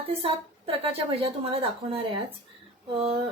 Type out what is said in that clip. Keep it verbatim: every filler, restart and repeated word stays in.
ते सात प्रकारच्या भज्या तुम्हाला दाखवणार आहे आज.